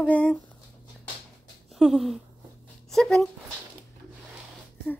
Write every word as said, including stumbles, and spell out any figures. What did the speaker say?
Sit, Benny.